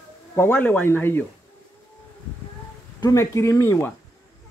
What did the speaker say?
Kwa wale wa aina hiyo tumekirimiwa.